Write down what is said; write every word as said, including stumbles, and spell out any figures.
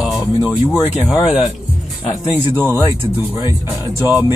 You know, you working hard at, at things you don't like to do, right? A, a job.